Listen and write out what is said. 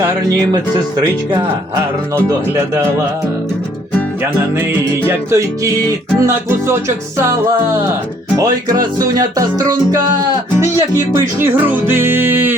Лікарні медсестричка гарно доглядала. Я на неї, як той кіт, на кусочок сала. Ой, красуня та струнка, які пишні груди.